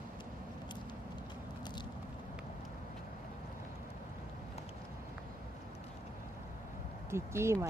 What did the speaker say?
จีจี้มา